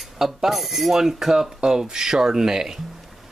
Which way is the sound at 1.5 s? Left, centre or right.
Right.